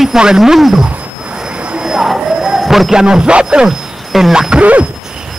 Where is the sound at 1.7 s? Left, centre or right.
Centre.